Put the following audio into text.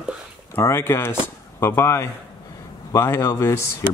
All right, guys. Bye-bye. Bye, Elvis. You're